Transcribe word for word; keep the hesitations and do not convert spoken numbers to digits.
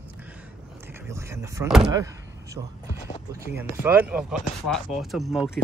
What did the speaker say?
Take a wee look in the front now. So looking in the front, we've got the flat bottom multi.